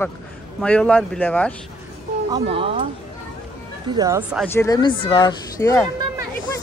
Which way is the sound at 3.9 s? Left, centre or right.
Centre.